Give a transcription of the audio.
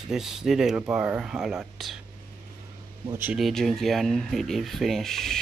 This did help her a lot. But she did drink it and it did finish.